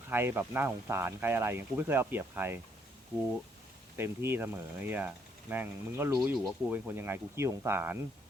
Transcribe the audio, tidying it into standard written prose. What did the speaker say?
ใครแบบน่าสงสารใครอะไรอย่างเงี้ยกูไม่เคยเอาเปรียบใคร กูเต็มที่เสมอไอ้เหี้ยแม่งมึงก็รู้อยู่ว่ากูเป็นคนยังไงกูขี้สงสาร